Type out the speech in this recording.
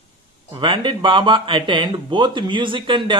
When did Baba attend both music and